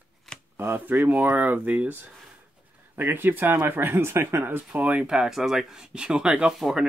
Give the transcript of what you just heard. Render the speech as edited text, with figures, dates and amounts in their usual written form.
Three more of these. Like, I keep telling my friends, like, when I was pulling packs, I was like, yo, I got 400.